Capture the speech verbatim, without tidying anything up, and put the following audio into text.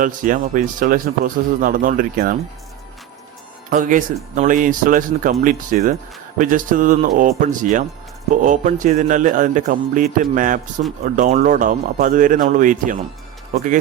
ചെയ്യാം. അപ്പോൾ installation process നടന്നുകൊണ്ടിരിക്കുകയാണ്. ഓക്കെ ഗൈസ്, നമ്മൾ ഈ ഇൻസ്റ്റാളേഷൻ കംപ്ലീറ്റ് ചെയ്ത് അപ്പോൾ ജസ്റ്റ് ഇതൊന്ന് ഓപ്പൺ ചെയ്യാം. അപ്പോൾ ഓപ്പൺ ചെയ്ത് കഴിഞ്ഞാൽ അതിന്റെ കംപ്ലീറ്റ് മാപ്സും ഡൗൺലോഡ് ആവും. അപ്പോൾ അതുവരെ നമ്മൾ വെയിറ്റ് ചെയ്യണം. ഓക്കെ.